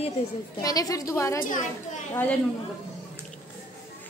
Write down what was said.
मैंने फिर दोबारा दिया। राजा नूनू।